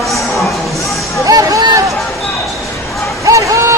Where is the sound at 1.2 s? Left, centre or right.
Right.